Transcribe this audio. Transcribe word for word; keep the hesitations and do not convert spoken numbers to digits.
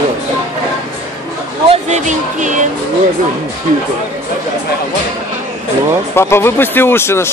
Розовенькие. Розовенькие. Вот. Папа, выпусти уши на.